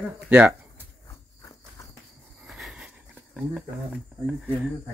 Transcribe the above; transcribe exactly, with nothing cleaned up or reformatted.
Dạ. Không biết ở dưới kia không biết.